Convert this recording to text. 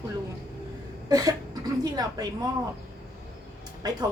คุณลุง ที่เราไปมอบ ไปถ